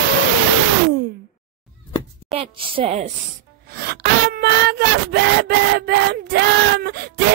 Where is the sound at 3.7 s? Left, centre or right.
Right.